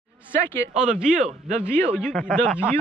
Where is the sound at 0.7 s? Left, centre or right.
Centre.